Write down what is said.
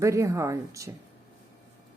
Зберігаючи.